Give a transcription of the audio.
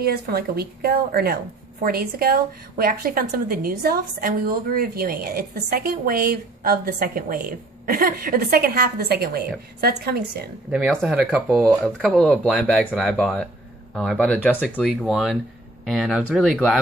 Videos from like a week ago, or no, 4 days ago, we actually found some of the new Zelfs, and we will be reviewing it. It's the second wave of the second wave. Or the second half of the second wave. Yep. So that's coming soon. Then we also had a couple of blind bags that I bought. I bought a Justice League one, and I was really glad.